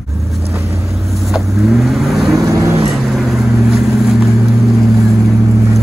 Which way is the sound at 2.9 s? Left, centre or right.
Centre.